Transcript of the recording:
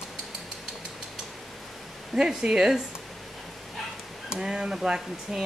There she is. And the black and tan.